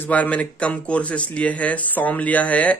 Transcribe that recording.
इस बार मैंने कम कोर्सेस लिए हैं, सॉम लिया है।